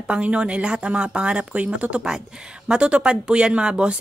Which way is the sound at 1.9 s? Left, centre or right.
Centre.